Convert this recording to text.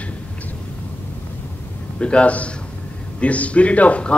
Because the spirit of